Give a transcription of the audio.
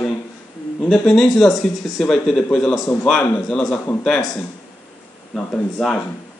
Independente das críticas que você vai ter depois, elas são válidas, elas acontecem na aprendizagem.